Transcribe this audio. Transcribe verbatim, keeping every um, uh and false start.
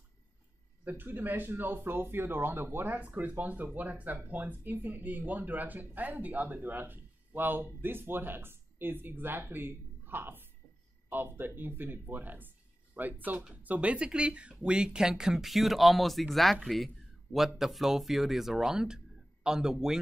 The two-dimensional flow field around the vortex corresponds to a vortex that points infinitely in one direction and the other direction. Well, this vortex is exactly half of the infinite vortex, right? So, so basically, we can compute almost exactly what the flow field is around on the wing.